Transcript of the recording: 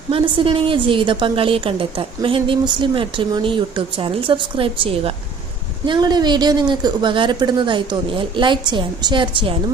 മനസ്സിനിണങ്ങിയ ജീവിത പങ്കാളിയെ കണ്ടെത്താൻ മെഹന്തി മുസ്ലിം matrimony YouTube channel subscribe ചെയ്യുക. ഞങ്ങളുടെ വീഡിയോ നിങ്ങൾക്ക് ഉപകാരപ്പെടുന്നതായി തോന്നിയാൽ ലൈക്ക് ചെയ്യാനും ഷെയർ ചെയ്യാനും.